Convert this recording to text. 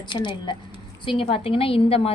பிரச்சனை இல்லை. ஸோ இங்கே பார்த்தீங்கன்னா இந்த மாதிரி.